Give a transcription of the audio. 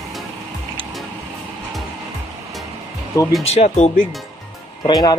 Tubig siya, tubig. Try natin.